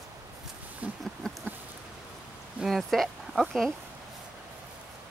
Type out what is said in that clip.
You gonna sit? Okay.